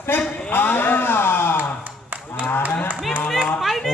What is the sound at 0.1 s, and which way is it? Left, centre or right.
Speech, left.